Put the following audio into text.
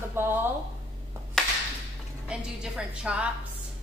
The ball and do different chops.